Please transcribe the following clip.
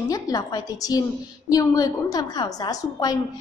Nhất là khoai tây chiên, nhiều người cũng tham khảo giá xung quanh.